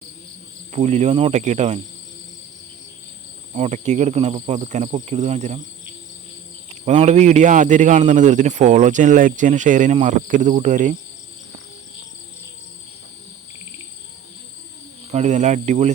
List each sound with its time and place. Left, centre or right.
0.7 s a man's voice: right
3.5 s a man's voice: right
6.7 s a man's voice: right
15.1 s a man's voice: right